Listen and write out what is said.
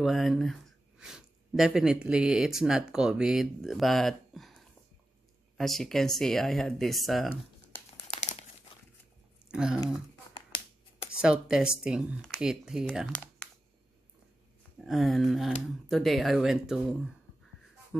Everyone. Definitely it's not COVID, but as you can see, I had this self-testing kit here. And today I went to